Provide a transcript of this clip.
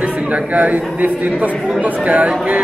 Ya que hay distintos puntos que hay que